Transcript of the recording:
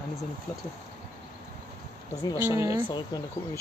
Eine so eine Platte. Das sind wahrscheinlich extra Rückwände. Guck mal, wie